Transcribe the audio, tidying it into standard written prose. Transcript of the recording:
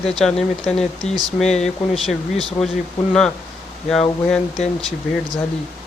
च्या निमित्ताने 30 मे 1920 रोजी पुन्हा या उभयतांची भेट झाली.